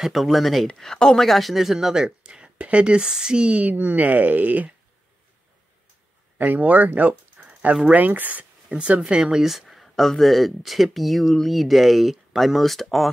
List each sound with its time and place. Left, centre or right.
0.0 s speech: centre; by 3.7 s right
3.7 s speech: right
6.3 s speech: right
7.3 s a sound: right
7.9 s speech: right
8.6 s speech: right
9.2 s speech: centre